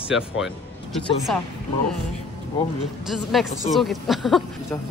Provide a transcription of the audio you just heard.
Sehr freuen. Die Pizza. Brauchen wir. Das, Max, so geht's. Ich dachte,